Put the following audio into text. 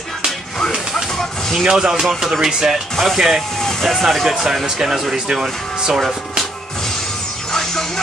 He knows I was going for the reset. Okay, that's not a good sign. This guy knows what he's doing. Sort of.